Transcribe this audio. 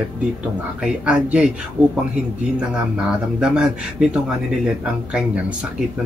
Dito nga kay Ajay upang hindi na nga maramdaman nito nga ni Lilet ang kanyang sakit na.